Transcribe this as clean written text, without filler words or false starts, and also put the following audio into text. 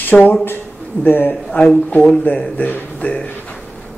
Short, I would call the